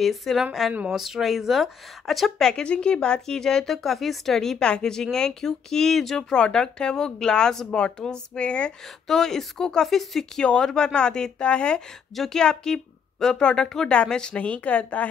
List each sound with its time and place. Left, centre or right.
0.0 s speech: centre
2.6 s a woman's voice: left
6.3 s a woman's voice: centre
9.0 s a woman's voice: centre
10.4 s a woman's voice: centre